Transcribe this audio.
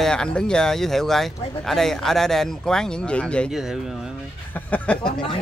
Anh đứng ra giới thiệu coi. Ở đây anh có bán những gì vậy? Giới thiệu.